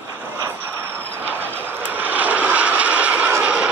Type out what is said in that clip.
(no speech)